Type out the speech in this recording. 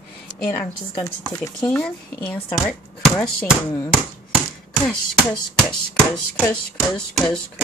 And I'm just going to take a can and start crushing. Crush, crush, crush, crush, crush, crush, crush, crush.